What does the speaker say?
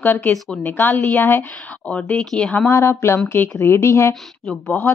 करके इसको निकाल लिया है। और देखिए हमारा plum cake ready है, जो बहुत।